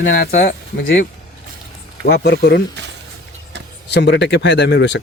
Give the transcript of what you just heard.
तंत्रज्ञानाचा म्हणजे वापर करून 100% फायदा मिळू शकतो.